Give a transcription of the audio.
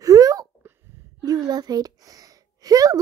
Who you love hate? Who?